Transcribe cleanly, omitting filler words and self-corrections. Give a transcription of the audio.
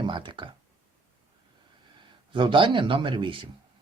Математика. Завдання номер 8.